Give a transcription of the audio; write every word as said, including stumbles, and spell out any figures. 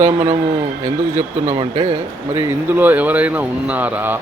మనము ఎందుకు చెప్తున్నామంటే, మరి ఇందులో ఎవరైనా ఉన్నారా?